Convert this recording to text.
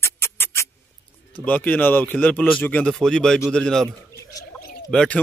तो बाकी जनाब अब खिल्लर पुल्लर चुके हैं, तो फौजी भाई भी उधर जनाब बैठे।